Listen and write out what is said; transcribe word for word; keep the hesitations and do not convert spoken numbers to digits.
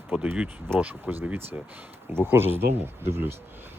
Подають в розшук. Ось дивіться, виходжу з дому, дивлюсь.